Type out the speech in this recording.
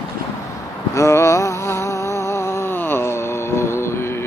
Oh.